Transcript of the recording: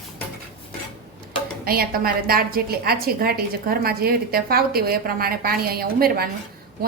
અહીંયા તમારે દાળ જેટલી આછી ઘાટી જે ઘરમાં જે રીતે ફાવતી હોય એ પ્રમાણે પાણી અહીંયા ઉમેરવાનું. હું